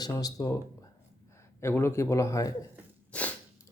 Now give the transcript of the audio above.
সমস্ত এগুলোকে বলা হয়।